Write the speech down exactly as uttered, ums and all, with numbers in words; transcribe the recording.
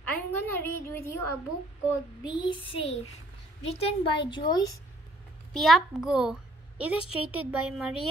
I'm gonna read with you a book called Be Safe, written by Joyce Piapgo, illustrated by Maria.